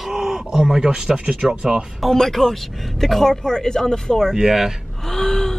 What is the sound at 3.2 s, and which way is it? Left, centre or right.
Speech, centre.